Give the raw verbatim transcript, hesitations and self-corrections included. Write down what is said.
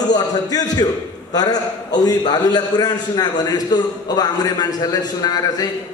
अर्थ त्यो थियो। तर अब उही भालुलाई पुराण सुना भने जस्तो अब हाम्रै मान्छेहरूलाई सुनाएर चाहिँ।